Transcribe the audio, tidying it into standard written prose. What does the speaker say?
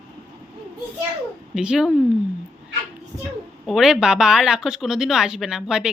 ওরে বাবা, আর রাক্ষস কোনোদিনও আসবে না, ভয় পেয়ে।